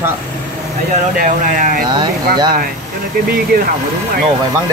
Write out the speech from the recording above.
Bây giờ nó đều này này, không bị văng này, cho nên cái bi kia hỏng rồi đúng không anh? Nổ phải văng.